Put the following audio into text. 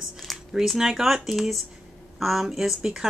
The reason I got these is because